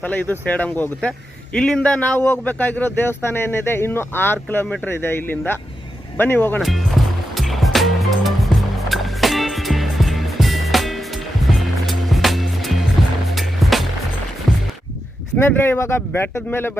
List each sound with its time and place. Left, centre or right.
0.0 s speech: left
1.5 s speech: centre
2.1 s speech: left
6.6 s speech: centre
7.3 s music: centre
13.3 s skateboard: centre
15.4 s speech: left